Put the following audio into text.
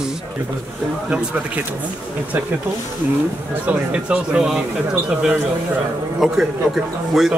Tell us about the kittel. It's a kittel. It's also a burial shroud. Okay.